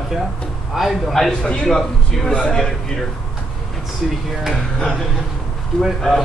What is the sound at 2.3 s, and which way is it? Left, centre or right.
Speech, centre.